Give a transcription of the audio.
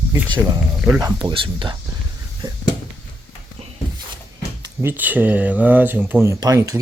밑에를 한번 보겠습니다. 밑에가 지금 보면 방이 두